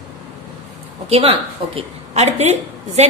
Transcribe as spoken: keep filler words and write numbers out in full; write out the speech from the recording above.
ஓகேவா? ஓகே, அடுத்து Z.